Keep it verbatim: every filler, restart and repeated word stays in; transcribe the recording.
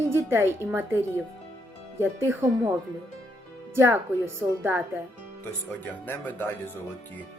Дітей і матерів. Я тихо мовлю: дякую, солдате. Хтось одягне медалі золоті.